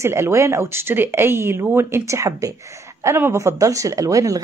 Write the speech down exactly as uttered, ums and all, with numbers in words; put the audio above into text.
الألوان أو تشتري اي لون انت حباه. أنا ما بفضلش الألوان.